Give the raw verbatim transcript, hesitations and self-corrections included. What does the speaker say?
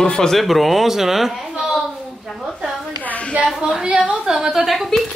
Foram fazer bronze, né? É, vamos. Já voltamos, já. Já fomos e já voltamos. Eu tô até com o biquíni.